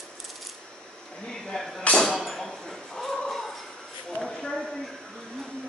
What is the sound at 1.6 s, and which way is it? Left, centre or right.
Speech, centre.